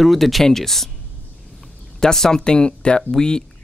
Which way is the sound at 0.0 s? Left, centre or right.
Centre.